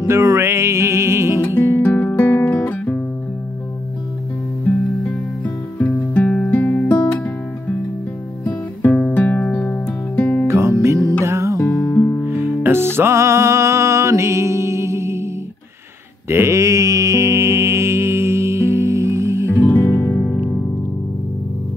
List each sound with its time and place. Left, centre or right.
0.0 s music: right
1.4 s music: left
4.6 s music: left
8.8 s music: left
10.4 s music: right
11.5 s music: left
11.9 s music: left
12.3 s music: right
16.3 s mantra: right
19.5 s music: left
19.8 s music: left